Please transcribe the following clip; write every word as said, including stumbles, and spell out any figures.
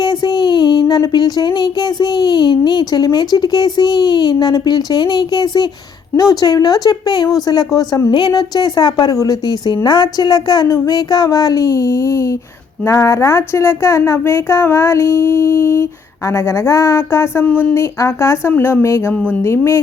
కేసి నన్ను పిలిచే నీకేసి, నీ చెలిమే చిటికేసి నన్ను పిలిచే నీకేసి, నువ్వు చెవిలో చెప్పే ఊసల కోసం నేనొచ్చేసా పరుగులు తీసి, నా చిలక నువ్వే కావాలి, నా రా చిలక నవ్వే కావాలి. అనగనగా ఆకాశం ఉంది, ఆకాశంలో మేఘం ఉంది, మేఘ.